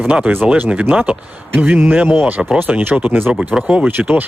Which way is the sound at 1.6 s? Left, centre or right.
Right.